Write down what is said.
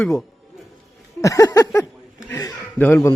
হইব। দেখুন।